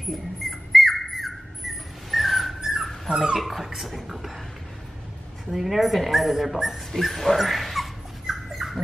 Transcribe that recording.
Here. I'll make it quick so they can go back. So they've never been out of their box before.